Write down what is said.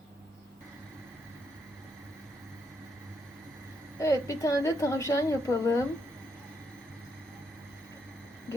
Evet, bir tane de tavşan yapalım.